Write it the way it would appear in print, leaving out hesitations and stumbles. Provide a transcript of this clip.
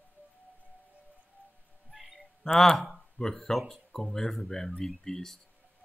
Ah, god, kom weer voorbij een wit beest.